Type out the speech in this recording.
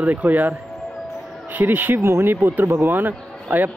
देखो यार, श्री शिव मोहिनी पुत्र भगवान।